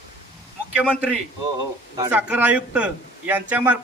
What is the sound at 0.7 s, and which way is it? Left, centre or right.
A man's voice, centre.